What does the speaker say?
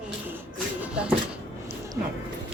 No.